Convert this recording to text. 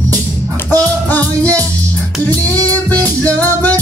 Oh, yeah, to live in love.